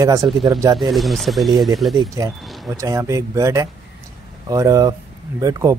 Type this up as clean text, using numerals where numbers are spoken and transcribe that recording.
Castle की तरफ जाते हैं, लेकिन उससे पहले ये देख लेते हैं क्या है। अच्छा, यहाँ पे एक बेड है और बेड को।